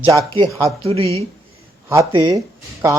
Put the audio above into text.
যাকে হাতুড়ি হাতে।